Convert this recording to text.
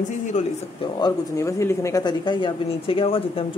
0 लिख सकते हो और कुछ नहीं, बस ये लिखने का तरीका है। यहाँ पे नीचे क्या होगा, जितने हम।